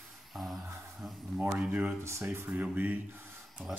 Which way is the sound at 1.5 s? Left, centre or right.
Centre.